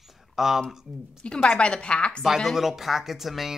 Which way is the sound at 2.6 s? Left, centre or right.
Centre.